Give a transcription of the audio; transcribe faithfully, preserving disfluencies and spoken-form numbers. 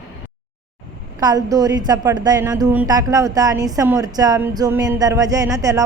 काल दोरीचा पडदा आहे ना धुवून टाकला होता आणि समोरचा जो मेन दरवाजा आहे ना त्याला.